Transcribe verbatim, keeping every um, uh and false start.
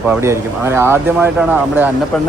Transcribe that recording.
അപ്പോൾ അവിടെയായിരിക്കും. അങ്ങനെ ആദ്യമായിട്ടാണ് നമ്മുടെ അന്നപ്പെണ്ണ്.